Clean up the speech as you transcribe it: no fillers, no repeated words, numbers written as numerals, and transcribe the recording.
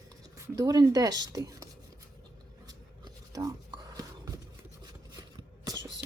Дурень, де ж ти? Так. Щось.